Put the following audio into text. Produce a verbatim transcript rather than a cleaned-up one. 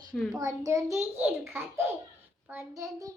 হুম। পদ্মদিঘির ঘাটে, পদ্মদিঘির।